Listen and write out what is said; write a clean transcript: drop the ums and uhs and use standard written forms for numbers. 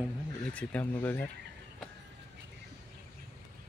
देख सकते हैं हम लोग का घर।